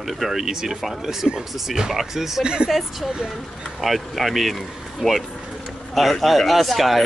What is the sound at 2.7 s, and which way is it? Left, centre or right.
Speech, centre.